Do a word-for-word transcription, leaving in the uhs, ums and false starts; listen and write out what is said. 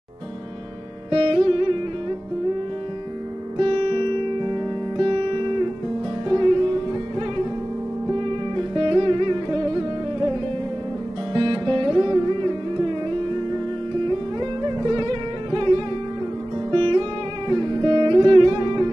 (no speech)